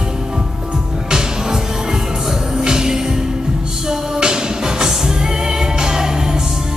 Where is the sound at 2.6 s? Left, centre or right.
Centre.